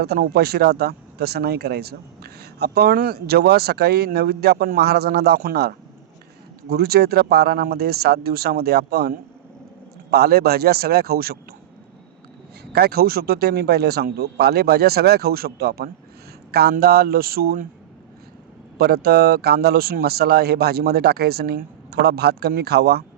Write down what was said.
करताना उपाशी राहता, तसं नाही करायचं. आपण जेव्हा सकाळी नैवेद्य आपण महाराजांना दाखवणार, गुरुचरित्र पारायणामध्ये 7 दिवसामध्ये आपण पालेभाज्या सगळ्या खाऊ शकतो. काय खाऊ शकतो ते मी पहिले सांगतो. पालेभाज्या सगळ्या खाऊ शकतो आपण. कांदा लसूण, परत कांदा लसूण मसाला हे भाजीमध्ये टाकायचं नाही. थोडा भात कमी खावा.